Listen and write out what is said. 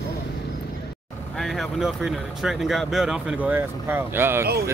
I ain't have enough in there. The track done got better. I'm finna go add some power. Uh-oh.